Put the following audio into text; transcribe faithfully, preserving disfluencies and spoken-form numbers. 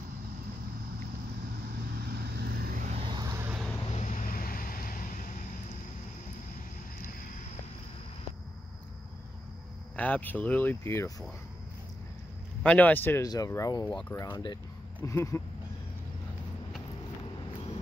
Absolutely beautiful. I know I said it was over. I won't walk around it.